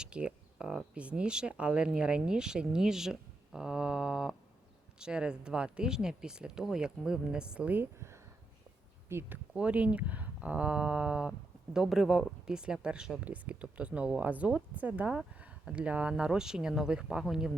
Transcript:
Пізніше, але не раніше, ніж через 2 тижні після того, як ми внесли під корінь добриво після першої обрізки. Тобто знову азот це, да, для нарощення нових пагонів.